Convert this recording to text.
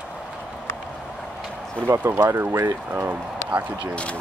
What about the lighter weight packaging?